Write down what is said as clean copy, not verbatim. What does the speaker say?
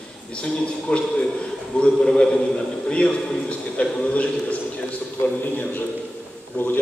І сьогодні ці кошти були переведені на підприємство Львівське, так воно лежить, і та сміттєсортувальна лінія вже, Богу.